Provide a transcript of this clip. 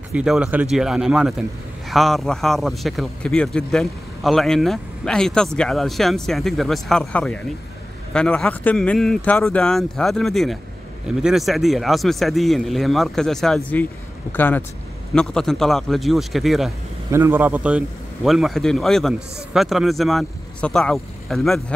في دولة خليجية الآن أمانة، حارة حارة بشكل كبير جدا، الله يعيننا. ما هي تصقع على الشمس يعني تقدر، بس حر حر يعني. فأنا راح أختم من تارودانت، هذه المدينة، المدينة السعدية، العاصمة السعديين، اللي هي مركز أساسي وكانت نقطة انطلاق لجيوش كثيرة من المرابطين والموحدين، وأيضا فترة من الزمان استطاعوا المذهب.